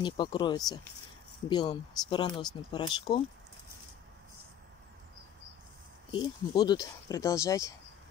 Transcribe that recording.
Они покроются белым спороносным порошком и будут продолжать